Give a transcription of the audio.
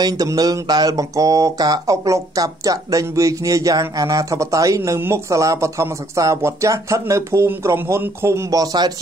ងទំនើងដែលបង្កការអុកឡុកកាប់ចាក់ដេញវាយគ្នាយ៉ាងអនាធិបតេយ្យនៅមុខសាលាបឋមសិក្សាវត្តចាស់ ស្ថិតនៅភូមិក្រុមហ៊ុន ឃុំបសែត។